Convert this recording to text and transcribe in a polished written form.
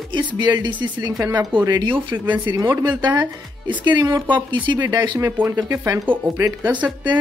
इस BLDC ceiling fan में आपको radio frequency remote मिलता है। इसके रिमोट को आप किसी भी डायरेक्शन में पॉइंट करके फैन को ऑपरेट कर सकते हैं।